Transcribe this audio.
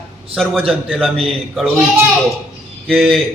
सर्व जनतेला मी कळवू इच्छितो की.